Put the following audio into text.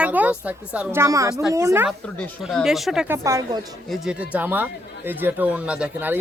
গজ থাকতেছে আর জামা এবং ওড়না মাত্র 150 টাকা। 150 টাকা পার গজ। এই যে এটা জামা, এই যে এটা ওড়না দেখেন। আর।